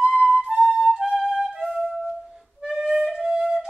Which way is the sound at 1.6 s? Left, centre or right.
Centre.